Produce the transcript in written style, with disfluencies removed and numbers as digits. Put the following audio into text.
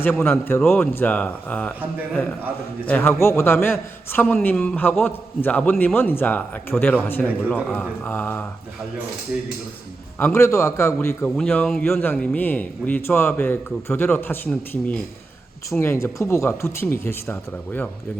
자제분한테로 이제 한 대는 아들 이제 예, 하고 그다음에 사모님하고 이제 아버님은 이제 교대로 하시는 걸로. 교대로 이제 하려고 계획이 그렇습니다. 안 그래도 아까 우리 그 운영위원장님이 우리 조합의 그 교대로 타시는 팀이 중에 이제 부부가 두 팀이 계시다 하더라고요. 여기.